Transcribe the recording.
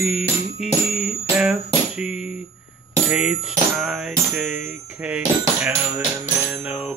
D, E, F, G, H, I, J, K, L, M, N, O,